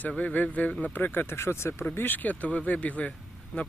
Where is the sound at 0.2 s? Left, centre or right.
Left.